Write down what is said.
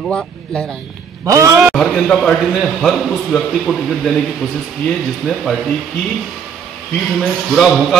भगवा लहराएंगे। भारतीय जनता पार्टी ने हर उस व्यक्ति को टिकट देने की कोशिश की है जिसने पार्टी की पीठ में छुरा भोंका।